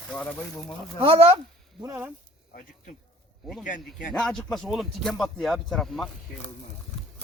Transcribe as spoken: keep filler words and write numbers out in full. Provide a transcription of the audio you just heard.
Şu arabayı bulmamız lazım. Ha lan. Bu ne lan? Acıktım. Oğlum Diken diken. ne acıkması oğlum, diken battı ya bir tarafıma. Şey olmaz.